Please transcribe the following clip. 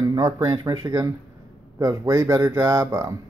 North Branch, Michigan does way better job.